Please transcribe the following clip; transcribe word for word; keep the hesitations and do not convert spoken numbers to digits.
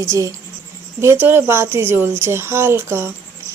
যে ভেতরে বাতি জ্বলছে হালকা।